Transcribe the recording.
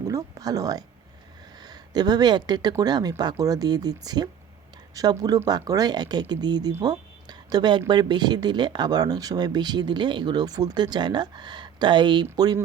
ভালো হয়। এভাবে একটা একটা করে আমি পাকোড়া দিয়ে দিচ্ছি। সবগুলো পাকোড়াই একে একে দিয়ে দিব। তবে একবারে বেশি দিলে, আবার অনেক সময় বেশি দিলে এগুলো ফুলতে চায় না, তাই পরিমাণ।